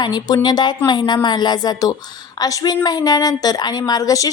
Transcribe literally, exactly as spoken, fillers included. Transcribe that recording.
आणि पुण्यदायक महिना मानला जातो. अश्विन महिन्यानंतर आणि मार्गशीर्ष.